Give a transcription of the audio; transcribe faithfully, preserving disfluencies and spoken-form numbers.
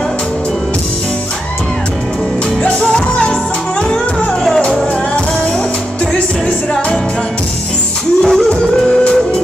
Ja tvoja sam luna, ti si zraka.